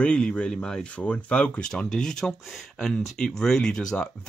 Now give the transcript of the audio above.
Really, really made for and focused on digital, and it really does that.